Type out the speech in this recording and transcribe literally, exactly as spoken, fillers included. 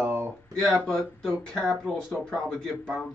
Yeah, but the Capitals, they'll probably get bounced.